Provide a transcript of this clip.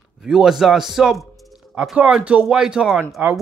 Viewers and sub, according to Whitehorn or